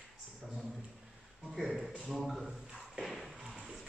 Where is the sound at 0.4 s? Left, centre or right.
Centre.